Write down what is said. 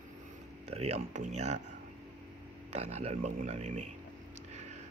Dari yang punya tanah dan bangunan ini.